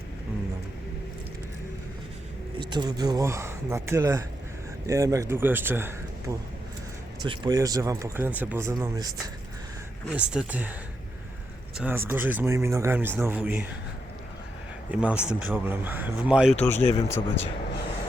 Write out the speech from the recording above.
No. I to by było na tyle. Nie wiem, jak długo jeszcze coś pojeżdżę, wam pokręcę, bo ze mną jest niestety coraz gorzej z moimi nogami znowu i mam z tym problem. W maju to już nie wiem, co będzie.